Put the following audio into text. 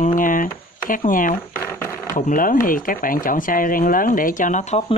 Khác nhau. Thùng lớn thì các bạn chọn size ren lớn để cho nó thoát nước.